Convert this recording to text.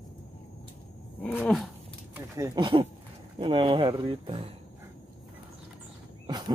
Una mojarrita.